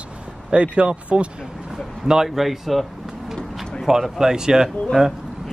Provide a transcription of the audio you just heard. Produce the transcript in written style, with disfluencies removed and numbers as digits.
APR Performance, Night Racer, pride of place, yeah.